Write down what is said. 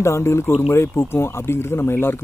ஆண்டுகளுக்கு ஒரு முறை பூக்கும் அப்படிங்கிறது நம்ம எல்லாருக்கும்.